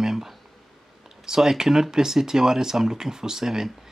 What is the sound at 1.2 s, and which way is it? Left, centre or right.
Speech, centre.